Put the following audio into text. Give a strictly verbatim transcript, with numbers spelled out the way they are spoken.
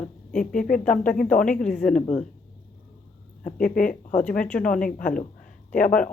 এই পেঁপের দামটা কিন্তু অনেক রিজনেবল, আর পেঁপে হজমের জন্য অনেক ভালো। তো আবার।